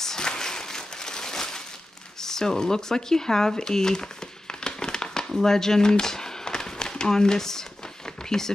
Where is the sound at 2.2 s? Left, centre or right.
Centre.